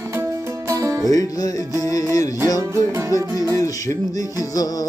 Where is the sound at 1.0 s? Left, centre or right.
Left.